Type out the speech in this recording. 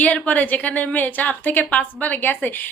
বিয়ের পরে যেখানে মেয়ে 4 থেকে 5 বার গেছে।